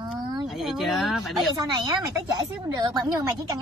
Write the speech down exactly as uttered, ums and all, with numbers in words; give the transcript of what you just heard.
Phải vậy chứ, phải Bởi vì sau này á mày tới trễ xíu cũng được mà, nhưng mà mày chỉ cần.